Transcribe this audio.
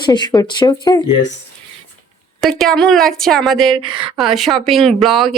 শেষ করছি। ওকে, ইয়েস। তো কেমন লাগছে আমাদের শপিং ব্লগ?